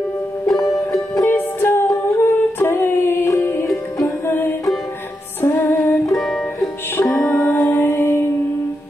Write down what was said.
Please don't take my sunshine.